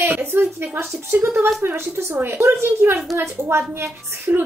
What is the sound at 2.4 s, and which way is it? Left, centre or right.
Speech, right.